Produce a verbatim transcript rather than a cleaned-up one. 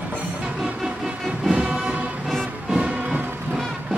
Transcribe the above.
(no speech)